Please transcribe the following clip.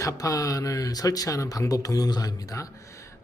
자판을 설치하는 방법 동영상입니다.